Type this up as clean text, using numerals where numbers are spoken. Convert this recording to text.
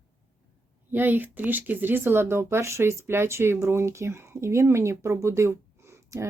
Я їх трішки зрізала до першої сплячої бруньки. І він мені пробудив.